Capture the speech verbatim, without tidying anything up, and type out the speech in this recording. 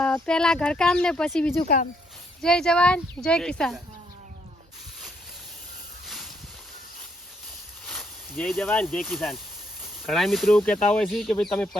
પહેલા ઘરકામ ને પછી બીજું કામ. જય જવાન, જય કિસાન. જય જવાન, જય કિસાન. ઘણા મિત્રો એવું કહેતા હોય છે કે ભાઈ, તમે.